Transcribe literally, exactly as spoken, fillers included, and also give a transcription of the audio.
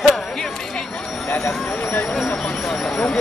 Here, baby.